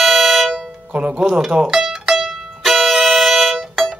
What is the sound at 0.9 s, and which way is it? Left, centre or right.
Speech, right.